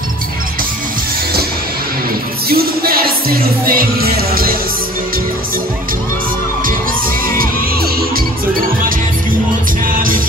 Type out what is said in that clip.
You the baddest little thing that I've ever seen. Ever seen. So I'ma ask you one time.